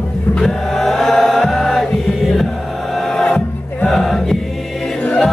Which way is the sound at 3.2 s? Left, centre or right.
Centre.